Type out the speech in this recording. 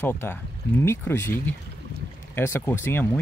Faltar micro jig, essa corzinha é muito